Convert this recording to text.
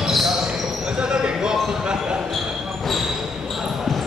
真係得型喎。